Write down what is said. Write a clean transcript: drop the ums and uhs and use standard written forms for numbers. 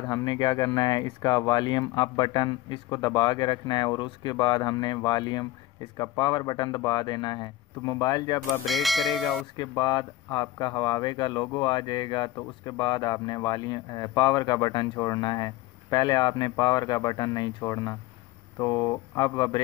हमने क्या करना है, इसका volume up button इसको दबा के रखना है और उसके बाद हमने वॉल्यूम इसका पावर बटन दबा देना है। तो मोबाइल जब वाइब्रेट करेगा उसके बाद आपका हुआवेई का लोगो आ जाएगा। तो उसके बाद आपने वॉल्यूम पावर का बटन छोड़ना है, पहले आपने पावर का बटन नहीं छोड़ना। तो अब वाइब्रेट।